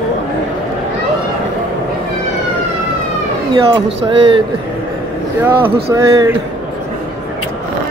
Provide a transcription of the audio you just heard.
या हुसैन, या हुसैन।